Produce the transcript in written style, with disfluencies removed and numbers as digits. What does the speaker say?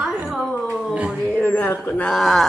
아유, 우리 윤호였구나.